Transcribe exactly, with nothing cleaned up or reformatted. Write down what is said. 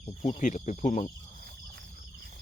ผมพูดผิดไปพูดมัง